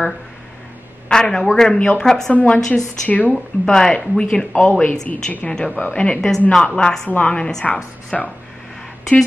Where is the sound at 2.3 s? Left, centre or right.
Left.